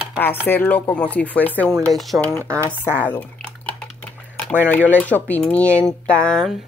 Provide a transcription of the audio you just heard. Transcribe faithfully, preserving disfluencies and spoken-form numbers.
Para hacerlo como si fuese un lechón asado. Bueno, yo le echo pimienta.